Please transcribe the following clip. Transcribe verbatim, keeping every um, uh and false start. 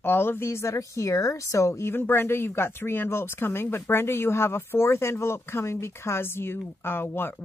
All of these that are here. So even Brenda, you've got three envelopes coming, but Brenda, you have a fourth envelope coming because you uh,